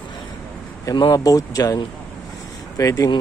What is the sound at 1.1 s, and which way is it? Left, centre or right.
Speech, left.